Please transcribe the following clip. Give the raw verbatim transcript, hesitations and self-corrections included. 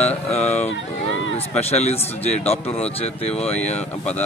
Specialist જે ડૉક્ટરો છે તેઓ અહીંયા પધાર.